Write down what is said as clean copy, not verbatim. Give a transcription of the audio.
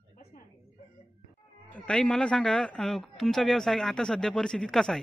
ताई, मला सांगा, तुमचा व्यवसाय आता सध्या परिस्थितीत कसा आहे?